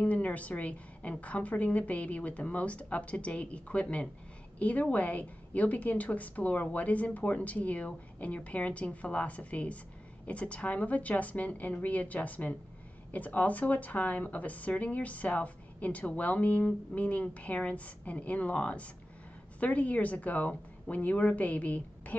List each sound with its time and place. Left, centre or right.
0.0 s a woman's voice: left